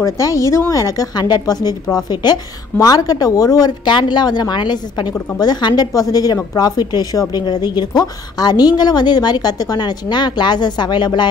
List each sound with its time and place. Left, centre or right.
0.0 s a woman's voice: left
3.9 s a woman's voice: left
5.9 s a woman's voice: left